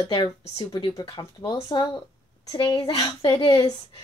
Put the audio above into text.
They're super duper comfortable. So today's outfit is